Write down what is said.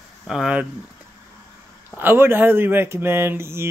I would highly recommend